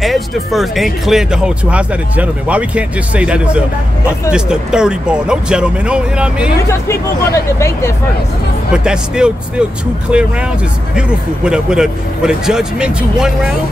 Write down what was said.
Edged the first and cleared the whole two. How's that a gentleman? Why we can't just say that is just a 30 ball? No gentleman, no, you know what I mean? Because people are going to debate that first. But that's still two clear rounds is beautiful with a judgmental one round.